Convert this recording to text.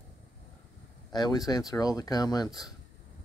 I always answer all the comments.